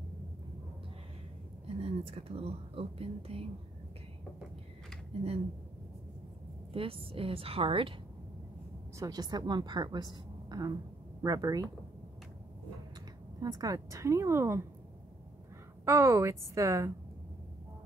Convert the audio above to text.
And then it's got the little open thing. Okay. And then this is hard. So just that one part was rubbery. And it's got a tiny little, oh, it's the